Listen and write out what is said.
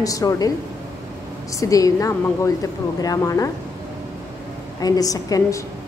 റോഡിൽ സ്ഥിതി ചെയ്യുന്ന അമ്മൻകോവിലത്തെ പ്രോഗ്രാമാണ്. അതിന്റെ സെക്കൻഡ്.